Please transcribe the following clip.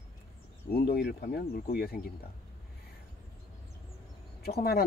웅덩이를 파면 물고기가 생긴다. 조그마한.